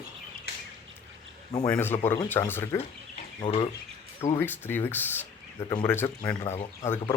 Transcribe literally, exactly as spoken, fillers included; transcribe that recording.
இன்னும் மைனஸில் போகிறதுக்கும் சான்ஸ் இருக்குது. ஒரு two weeks three weeks இந்த டெம்பரேச்சர் மெயின்டைன் ஆகும். அதுக்கப்புறம்.